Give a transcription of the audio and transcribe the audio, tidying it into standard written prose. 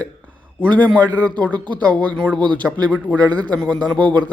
ಉಳುಮೆ ಮಾಡಿರೋ ತೋಟಕ್ಕೂ ತಾವು ಹೋಗಿ ನೋಡ್ಬೋದು. ಚಪ್ಪಲಿ ಬಿಟ್ಟು ಓಡಾಡಿದ್ರೆ ತಮಗೊಂದು ಅನುಭವ ಬರ್ತದೆ.